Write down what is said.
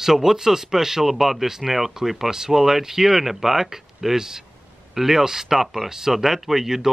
So what's so special about this nail clippers? Well, right here in the back, there's a little stopper, so that way you